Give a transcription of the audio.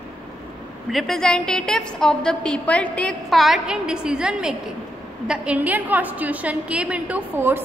Representatives of the people take part in decision making. The Indian Constitution came into force.